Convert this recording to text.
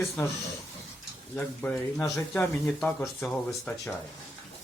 Звісно ж, якби і на життя мені також цього вистачає.